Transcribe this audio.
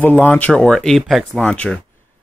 Launcher or Apex Launcher.